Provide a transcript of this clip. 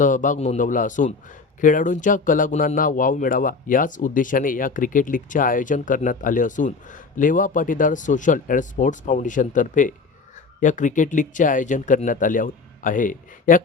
सहभाग नोंदवला असून खेळाडूंच्या कलागुणांना वाव मिळावा याच उद्देशाने या क्रिकेट लीगचे आयोजन करण्यात आले असून लेवा पाटीदार social and sports फाउंडेशनतर्फे या क्रिकेट लीगचे आयोजन करण्यात आले आहे. या.